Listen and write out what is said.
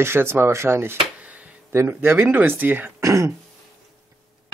Ich schätze mal wahrscheinlich. Denn der Windows, die.